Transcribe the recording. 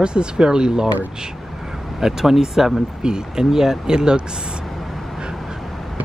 Ours is fairly large at 27 feet, and yet it looks